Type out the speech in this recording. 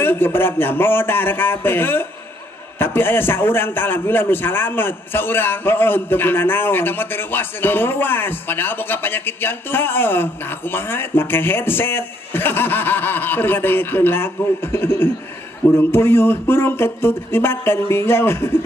Digebraknya modar kabeh. Tapi aya saurang tah alhamdulillah nu salamet. Saurang. Heeh, henteu kunanaon. Eta mah teu reuwas. Teu reuwas. Padahal boga penyakit jantung. Heeh. Nah, kumaha eta? Make headset. Keur ngadengekeun lagu. Burung puyuh, burung ketut dimakan biau.